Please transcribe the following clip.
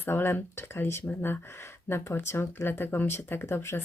Solem czekaliśmy na pociąg, dlatego mi się tak dobrze.